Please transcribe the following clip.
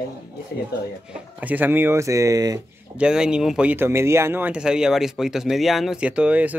Y sería todo ya. Así es, amigos, ya no hay ningún pollito mediano. Antes había varios pollitos medianos y a todo eso.